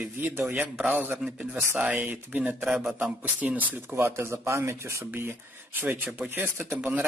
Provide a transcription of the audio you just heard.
Відео, як браузер не підвисає, і тобі не треба там постійно слідкувати за пам'яттю, щоб її швидше почистити, бо.